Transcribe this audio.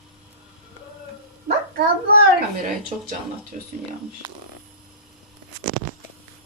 Bak kabul. Kamerayı çok canlatıyorsun Yağmur.